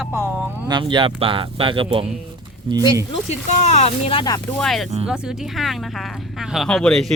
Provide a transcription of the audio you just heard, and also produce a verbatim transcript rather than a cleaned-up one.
ระป๋อง น้ำยาป่าปลากระป๋อง นี่ เป็นลูกชิ้นก็มีระดับด้วย อืม เราซื้อที่ห้างนะคะห้าง เฮาบ่ได้ซื้อ